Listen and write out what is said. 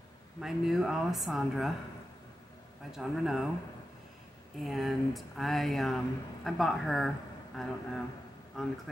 My new Alessandra by Jon Renau, and I bought her, I don't know, on the